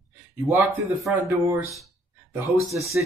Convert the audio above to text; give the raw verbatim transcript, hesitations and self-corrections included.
You walk through the front doors, the hostess sits